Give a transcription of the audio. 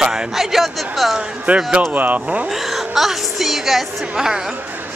Fine. I dropped the phone. They're built well. Huh? I'll see you guys tomorrow.